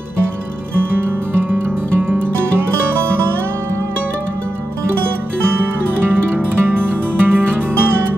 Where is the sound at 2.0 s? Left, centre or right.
Right.